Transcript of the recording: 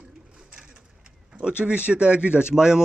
Oczywiście, tak jak widać, mają